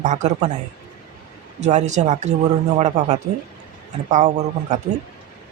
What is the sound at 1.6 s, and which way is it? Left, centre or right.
Speech, right.